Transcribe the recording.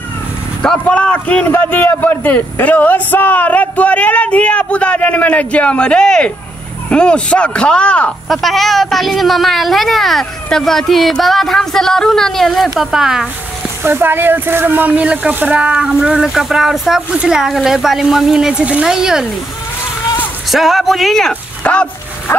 कपड़ा कीन के दिए पड़ते रो सारे तोरे ले धिया पुता जन्मे ने छियै हम रे मुँह सखा। पापा है ओहि पाली जे मामा आयल है ने तब अथी बाबा धाम से लड़ू ना आयल है पापा। ओहि पाली आयल छलै तऽ मम्मी ले कपड़ा, हमरो ले कपड़ा और सब कुछ लए गेलै। ओहि पाली मम्मी नहि छै तऽ नहि एलै। सएह बुझी ने तब।